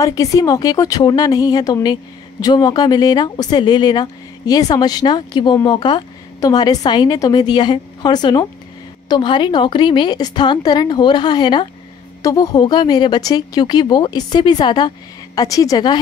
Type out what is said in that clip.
और किसी मौके को छोड़ना नहीं है तुमने, जो मौका मिले ना उसे ले लेना, ये समझना कि वो मौका तुम्हारे साईं ने तुम्हें दिया है। और सुनो, तुम्हारी नौकरी में स्थानांतरण हो रहा है ना, तो वो होगा मेरे बच्चे, क्योंकि वो इससे भी ज़्यादा अच्छी जगह है।